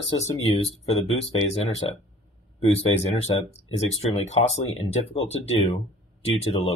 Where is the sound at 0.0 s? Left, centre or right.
Left.